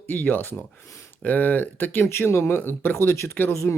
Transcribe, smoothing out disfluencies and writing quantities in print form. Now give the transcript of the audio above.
І ясно. Таким чином приходить чітке розуміння.